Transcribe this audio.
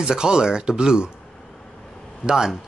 The color to blue. Done.